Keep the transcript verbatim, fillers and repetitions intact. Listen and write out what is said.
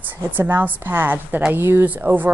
It's a mouse pad that I use over.